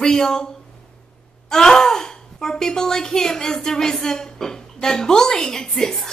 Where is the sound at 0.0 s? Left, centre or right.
Centre.